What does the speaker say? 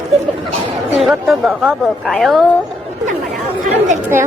이것도 먹어볼까요? 네.